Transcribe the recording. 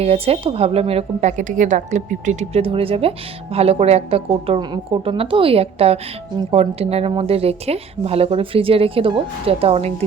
গেছে। তো ভাবলাম এরকম প্যাকেটে রাখলে পিঁপড়ে টিপড়ে ধরে যাবে, ভালো করে একটা কৌটো কৌটো না তো ওই একটা কন্টেনারের মধ্যে রেখে ভালো করে ফ্রিজে রেখে দেবো, যাতে অনেক দিন।